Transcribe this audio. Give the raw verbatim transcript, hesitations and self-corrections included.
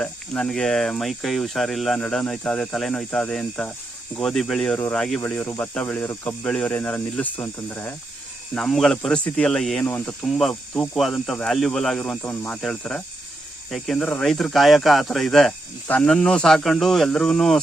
ನನಗೆ ಮೈ ಕೈ ಹುಷಾರಿಲ್ಲ, ನಡ ನೋಯ್ತಾ ಇದೆ, ತಲೆ ನೋಯ್ತಾ ಇದೆ ಅಂತ ಗೋಧಿ ಬೆಳೆಯೋರು, ರಾಗಿ ಬೆಳೆಯೋರು, ಭತ್ತ ಬೆಳೆಯೋರು, ಕಬ್ಬು ಬೆಳೆಯೋರು ಏನಾರ ನಿಲ್ಲಿಸ್ತು ಅಂತಂದ್ರೆ ನಮ್ಗಳ ಪರಿಸ್ಥಿತಿ ಎಲ್ಲ ಏನು ಅಂತ ತುಂಬಾ ತೂಕವಾದಂಥ ವ್ಯಾಲ್ಯೂಬಲ್ ಆಗಿರುವಂಥ ಒಂದು ಮಾತು ಹೇಳ್ತಾರೆ. ಯಾಕೆಂದ್ರೆ ರೈತರ ಕಾಯಕ ಆ ಥರ ಇದೆ. ತನ್ನನ್ನು ಸಾಕೊಂಡು ಎಲ್ರಿಗೂ.